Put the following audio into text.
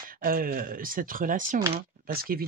cette relation, hein, parce qu'évidemment,